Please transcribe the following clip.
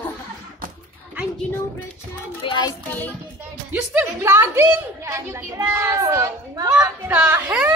And you know, Gretchen, VIP. You still vlogging? Can you give me a What the hell?